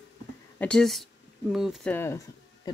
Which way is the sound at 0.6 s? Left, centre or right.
Centre.